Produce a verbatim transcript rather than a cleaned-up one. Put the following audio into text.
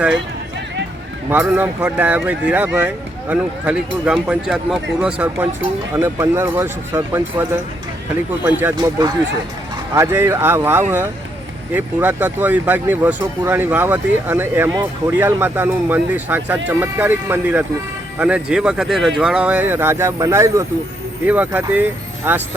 સાહેબ, મારું નામ ખોટ ડાયાભાઈ ધીરાભાઈ અને હું ખલીકપુર ગ્રામ પંચાયતમાં પૂર્વ સરપંચ છું અને પંદર વર્ષ સરપંચ પદ ખલીકપુર પંચાયતમાં ભોગવ્યું છે. આજે આ વાવ એ પુરાતત્વ વિભાગની વર્ષો પુરાણી વાવ હતી અને એમાં ખોડિયાર માતાનું મંદિર સાક્ષાત ચમત્કારિક મંદિર હતું અને જે વખતે રજવાડાઓએ રાજા બનાવેલું હતું એ વખતે આ.